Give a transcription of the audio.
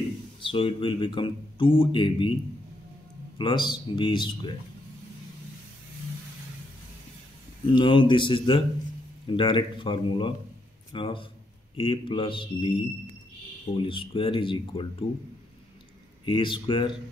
So it will become 2ab plus b square. Now this is the direct formula of a plus b whole square is equal to a square.